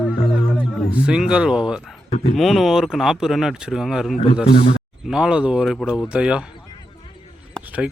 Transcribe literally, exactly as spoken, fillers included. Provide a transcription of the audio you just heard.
Single over. மூணு ஓவருக்கு நாற்பது ரன் அடிச்சிருக்காங்க அருண் பிரதர்ஸ். நாலாவது ஓவரை போட உதயா. ஸ்ட்ரைக்.